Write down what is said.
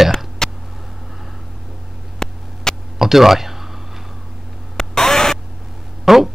Or do I? Oh,